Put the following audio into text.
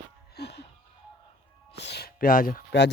پیاز۔